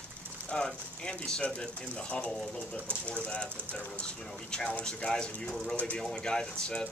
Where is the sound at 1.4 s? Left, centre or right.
Left.